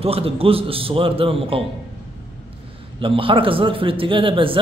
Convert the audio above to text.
واخد الجزء الصغير ده من المقاومة. لما حرك الزرق في الاتجاه ده.